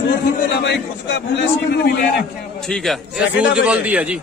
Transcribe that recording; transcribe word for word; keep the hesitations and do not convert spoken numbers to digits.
बोला भाई, खुद का बोला, सीमन भी ले रखे हैं। ठीक है, ये सूरजबल दी है जी।